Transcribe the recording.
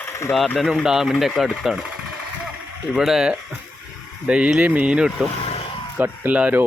ഗാർഡനും ഡാമിന്റെ ഒക്കെ അടുത്താണ്. ഇവിടെ ഡെയിലി മീൻ കിട്ടും. കട്ട്ല,